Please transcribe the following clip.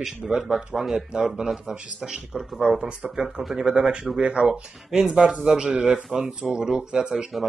Się odbywać, bo aktualnie na Ordona to tam się strasznie korkowało tą 105, to nie wiadomo, jak się długo jechało, więc bardzo dobrze, że w końcu ruch wraca już normalnie.